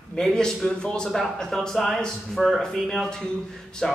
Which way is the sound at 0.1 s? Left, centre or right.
Centre.